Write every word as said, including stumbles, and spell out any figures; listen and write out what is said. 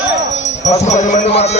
First పది మంది మాత్రమే.